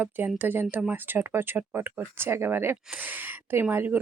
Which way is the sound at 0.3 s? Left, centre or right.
Right.